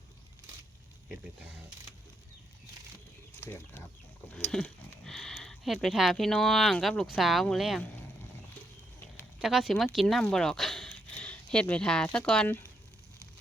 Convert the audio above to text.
เฮ็ดไปทา แฟนคลับกับลูก เฮ็ดไปทาพี่น้องกับลูกสาวมื้อแลง จักเขาสิมากินนำบ่ดอก เฮ็ดไปทาซะก่อน